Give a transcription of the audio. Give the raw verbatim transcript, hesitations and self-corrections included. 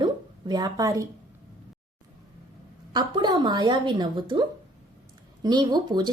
వ్యాపారి. అప్పుడా మాయావి నవ్వుతూ, నీవు పూజ.